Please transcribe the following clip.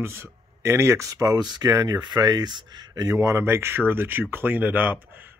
Any exposed skin, your face, and you want to make sure that you clean it up.